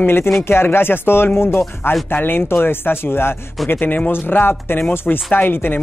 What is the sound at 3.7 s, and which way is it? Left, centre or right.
A man's voice, left.